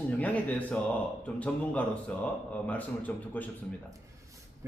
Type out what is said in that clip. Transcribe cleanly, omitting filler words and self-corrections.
영향에 대해서 좀 전문가로서 말씀을 좀 듣고 싶습니다.